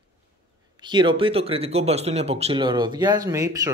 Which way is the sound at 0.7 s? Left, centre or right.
Centre.